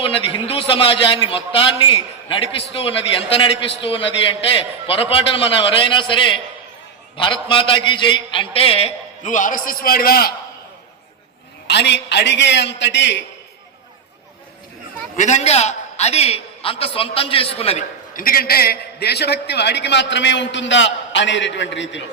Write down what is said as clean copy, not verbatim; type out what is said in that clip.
ఉన్నది. హిందూ సమాజాన్ని మొత్తాన్ని నడిపిస్తూ ఉన్నది. ఎంత నడిపిస్తూ ఉన్నది అంటే, పొరపాటున మనం ఎవరైనా సరే భారత్ మాతాకి జై అంటే నువ్వు ఆర్ఎస్ఎస్ వాడివా అని అడిగే అంతటి విధంగా అది అంత సొంతం చేసుకున్నది. ఎందుకంటే దేశభక్తి వాడికి మాత్రమే ఉంటుందా అనేటటువంటి రీతిలో.